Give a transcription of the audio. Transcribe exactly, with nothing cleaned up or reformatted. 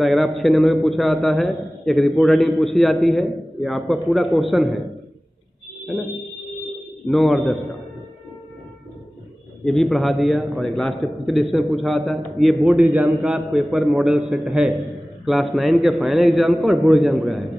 Paragraph छः number में पूछा जाता है, एक रिपोर्ट राइटिंग पूछी जाती है। ये आपका पूरा क्वेश्चन है, है ना, नौ और दस का ये भी पढ़ा दिया। और एक लास्ट में पिक्चर में पूछा जाता है। ये बोर्ड एग्जाम का paper model set है, क्लास नाइन के फाइनल एग्जाम का और बोर्ड एग्जाम का है।